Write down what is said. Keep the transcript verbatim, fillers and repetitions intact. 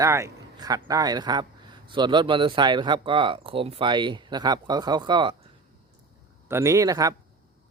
ได้ขัดได้นะครับ ส่วนรถมอเตอร์ไซค์นะครับ ก็โคมไฟนะครับเขาเขาก็ ตอนนี้นะครับ